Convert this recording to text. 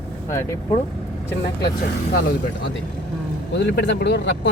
Right, ఇప్పుడు చిన్న clutch కాలు వదిలిపెట్టాం. అది వదిలిపెట్టినప్పుడు రప్ప.